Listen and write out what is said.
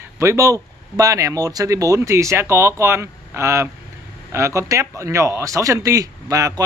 Với Bose 301 CT4 thì sẽ có con tép nhỏ 6 cm và con.